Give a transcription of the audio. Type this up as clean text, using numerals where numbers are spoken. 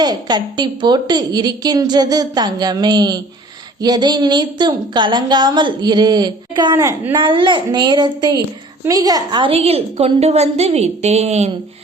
கட்டி போட்டு இருக்கின்றது தங்கமே. எதை நினைத்தும் கலங்காமல் இரு. நல்ல நேரத்தை மிக அருகில் கொண்டு வந்து விட்டேன்.